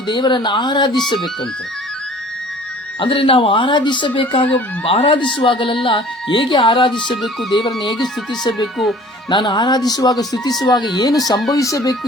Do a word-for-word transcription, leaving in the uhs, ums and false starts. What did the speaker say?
ದೇವರನ್ನು ಆರಾಧಿಸಬೇಕಂತೆ. ಅಂದ್ರೆ ನಾವು ಆರಾಧಿಸಬೇಕಾಗ ಆರಾಧಿಸುವಾಗಲೆಲ್ಲ ಹೇಗೆ ಆರಾಧಿಸಬೇಕು, ದೇವರನ್ನು ಹೇಗೆ ಸ್ತುತಿಸಬೇಕು, ನಾನು ಆರಾಧಿಸುವಾಗ ಸ್ತುತಿಸುವಾಗ ಏನು ಸಂಭವಿಸಬೇಕು.